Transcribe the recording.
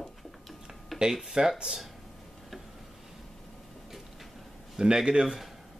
8 FETs. The negative.